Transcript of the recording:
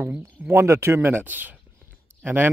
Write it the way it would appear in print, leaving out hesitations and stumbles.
1 to 2 minutes. And then